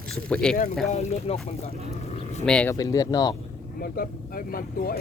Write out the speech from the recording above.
ซูเปอร์เอ็ก แม่มันก็เลือดนอกเหมือนกัน แม่ก็เป็นเลือดนอก มันก็ไอ้มันตัว